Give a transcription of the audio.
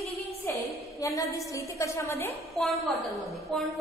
Living cell यांना दिसली, ते कशामध्ये? पॉन्ड वॉटरमध्ये. पॉन्ड.